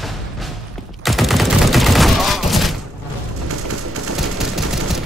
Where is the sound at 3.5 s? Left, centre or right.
Right.